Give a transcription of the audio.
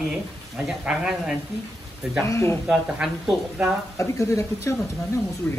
Banyak tangan nanti terjatuh ke, terhantuk ke. Habis kalau dah pecah macam mana mau suruh?